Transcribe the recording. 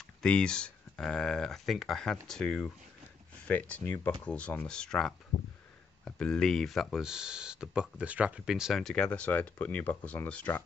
These, I think I had to fit new buckles on the strap. I believe that was the strap had been sewn together, so I had to put new buckles on the strap.